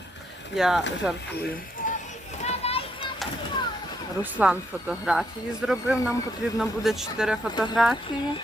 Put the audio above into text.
Я жартую. Руслан фотографії зробив, нам потрібно буде 4 фотографії.